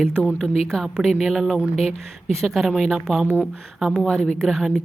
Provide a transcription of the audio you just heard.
వెళ్తూ ఉంటుంది. ఇక అప్పుడే నీళ్ళల్లో ఉండే విషకరమైన పాము అమ్మవారి విగ్రహాన్ని.